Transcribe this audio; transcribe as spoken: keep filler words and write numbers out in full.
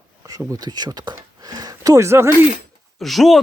Щоб тут чітко. Тобто, взагалі, жодного.